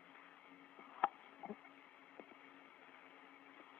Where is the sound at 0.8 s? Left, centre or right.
Left.